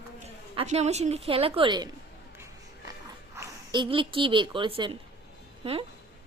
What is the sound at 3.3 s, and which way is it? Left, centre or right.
A woman's voice, centre.